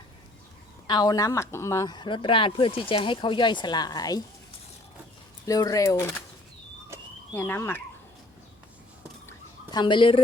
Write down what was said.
เอาน้ำหมักมาลดราดเพื่อที่จะให้เขาย่อยสลาย เร็วๆ เนี่ยน้ำหมัก ทำไปเรื่อยๆ